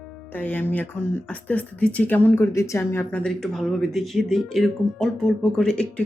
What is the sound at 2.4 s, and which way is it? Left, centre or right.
Speech, left.